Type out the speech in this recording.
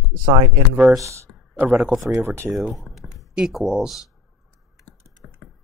Sine inverse of radical 3 over 2 equals.